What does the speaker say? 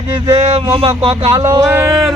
છે મામા, કોક આલો.